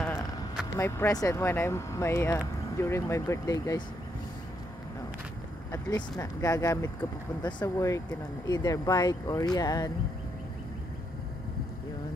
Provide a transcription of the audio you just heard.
My present when I my during my birthday, guys. No. At least na gagamit ko papunta sa work, either bike or yan. Yun.